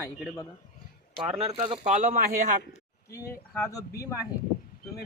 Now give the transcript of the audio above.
इकडे बघा, कॉर्नरचा जो कॉलम आहे हा, की हा जो बीम आहे तुम्ही.